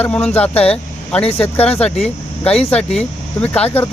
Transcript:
म्हणून जात आहे आणि शेतकऱ्यांसाठी, गायींसाठी तुम्ही काय करता?